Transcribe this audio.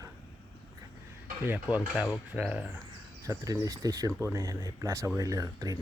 Kaya po ang tawag sa train station po na yan ay Plaza Wheeler Train.